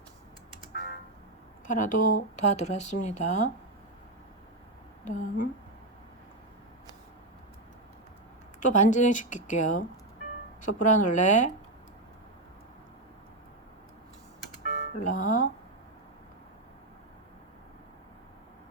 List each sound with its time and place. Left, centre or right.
1.6 s speech: left
5.0 s speech: left
8.6 s speech: left
14.9 s speech: left